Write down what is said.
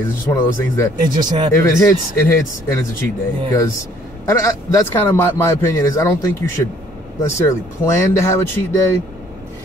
It's just one of those things that it just happens. If it hits, it hits, and it's a cheat day. Yeah. Because that's kind of my opinion is I don't think you should necessarily plan to have a cheat day.